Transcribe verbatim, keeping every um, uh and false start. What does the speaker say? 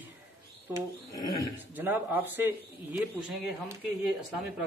तो जनाब, आपसे ये पूछेंगे हम कि ये इस्लामी।